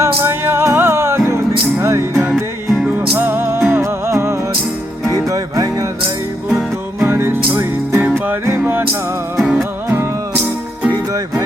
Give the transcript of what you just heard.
মাইয়া যদি ছাইরা দেই গো হাত, হৃদয় ভাঙা যাইব তোমার সইতে পারবা না, হৃদয়।